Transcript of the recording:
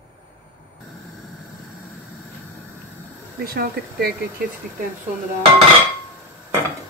5-6 dəqiqə keçdikdən sonra.